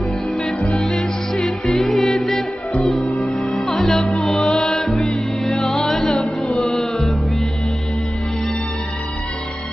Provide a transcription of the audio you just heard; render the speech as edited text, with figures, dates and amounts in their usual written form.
مثل الشتي يدقوا على بوابي، على بوابي.